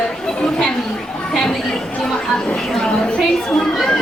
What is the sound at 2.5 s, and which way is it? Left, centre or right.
A woman's voice, centre.